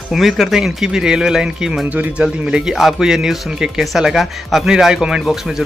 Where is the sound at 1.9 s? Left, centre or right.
Right.